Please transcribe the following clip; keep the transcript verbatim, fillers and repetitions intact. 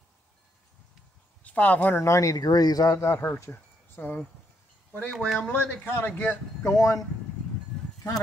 It's five hundred ninety degrees. That, that hurts you. So, but anyway, I'm letting it kind of get going, kind of.